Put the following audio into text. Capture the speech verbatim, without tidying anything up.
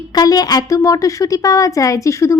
শীতকালে এত মটরশুঁটি পাওয়া যায় যে শুধু।